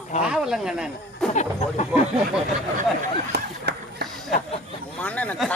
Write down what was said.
ஆவலங்க நான். மன்னனை.